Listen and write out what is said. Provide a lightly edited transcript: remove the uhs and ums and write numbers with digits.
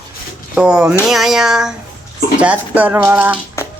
તો મેં અહીંયા જાતકરવાળા.